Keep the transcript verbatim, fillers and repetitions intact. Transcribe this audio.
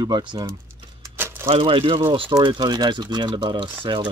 Bucks in. By the way, I do have a little story to tell you guys at the end about a sale that